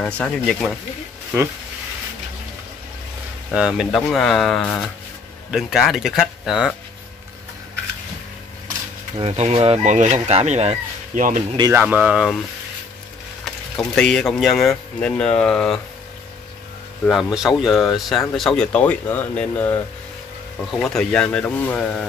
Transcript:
Sáng chủ nhật mà. Ừ. Mình đóng đơn cá để cho khách đó. Mọi người thông cảm nha bạn, do mình cũng đi làm công ty công nhân á, nên làm 6 giờ sáng tới 6 giờ tối đó, nên không có thời gian để đóng.